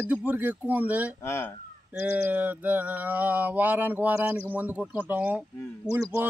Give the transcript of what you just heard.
లద్దె పురుగు ఎక్కువ ఉంది. వారానికి వారానికి మందు కొట్టుకుంటాము. కూలి.